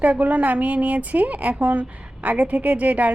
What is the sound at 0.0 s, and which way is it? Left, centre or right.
Speech, right.